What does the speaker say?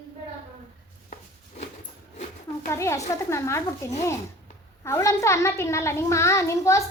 ಹ್ಞೂ, ಕರಿ. ಅಷ್ಟೊತ್ತಿಗೆ ನಾನು ಮಾಡ್ಬಿಡ್ತೀನಿ. ಅವಳಂತೂ ಅನ್ನ ತಿನ್ನಲ್ಲ. ನಿನ್ಗೋಸ್ಕರ.